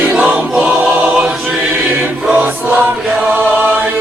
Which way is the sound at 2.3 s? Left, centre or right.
Right.